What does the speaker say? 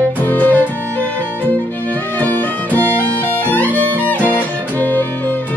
(no speech)